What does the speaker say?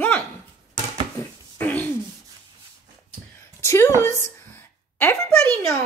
1. Twos, everybody knows.